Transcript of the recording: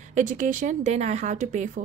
education, then I have to pay for.